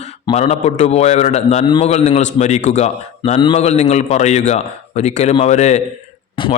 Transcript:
മരണപ്പെട്ടു പോയവരുടെ നന്മകൾ നിങ്ങൾ സ്മരിക്കുക, നന്മകൾ നിങ്ങൾ പറയുക. ഒരിക്കലും അവരെ